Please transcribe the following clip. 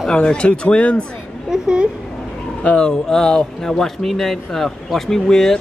Are there two twins? Mm-hmm. Oh, now watch me, Nate. Watch me whip.